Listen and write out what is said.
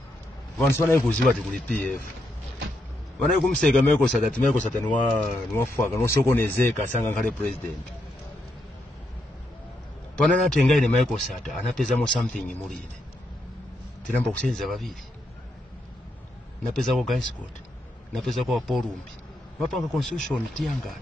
Vantu vanai kuziva ti kuli PF, vanai kumseka Michael Sata, ti Michael Sata ni wafwaka, nosokonezeka, sanga nkhale president. Pano anatenga ine Michael Sata, anapezamo something muli ine. Tinamba kusenza vaviri, napezako Guy Scott, napezako Paul Rumbi, mapanga constitution tiyangana.